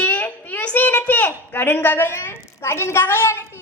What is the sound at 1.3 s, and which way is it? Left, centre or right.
A woman's voice, left.